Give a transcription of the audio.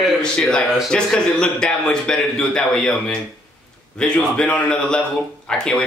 Shit, like, just because it looked that much better to do it that way, yo, man. Visuals been on another level. I can't wait.